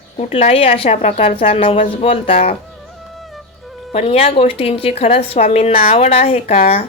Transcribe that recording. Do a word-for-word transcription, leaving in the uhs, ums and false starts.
कुठलाही अशा प्रकारचा नवस बोलता. पण या गोष्टींची खरंच स्वामींना आवड आहे का?